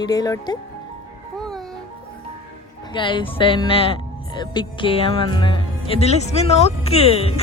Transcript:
വീഡിയോയിലോട്ട് ഗൈസ് എന്നെ പിക്ക് ചെയ്യാൻ വന്ന്. ഇത് ലക്ഷ്മി നോക്ക്.